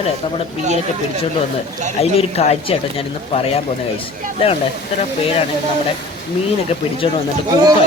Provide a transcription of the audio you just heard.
നമ്മുടെ മീനൊക്കെ പിടിച്ചോണ്ട് വന്ന് അതിനൊരു കാഴ്ചയാട്ടോ ഞാനിന്ന് പറയാൻ പോകുന്ന ഗൈസ്. ഇതാ എത്ര പേരാണെങ്കിൽ നമ്മുടെ മീനൊക്കെ പിടിച്ചോണ്ട് വന്നിട്ട് കൂട്ടമായി.